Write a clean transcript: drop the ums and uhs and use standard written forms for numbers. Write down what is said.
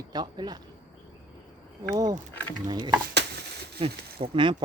เจาะไปละ โอ้ ไหนเอ่ย ตกน้ำ